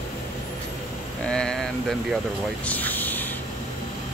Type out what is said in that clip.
And then the other whites.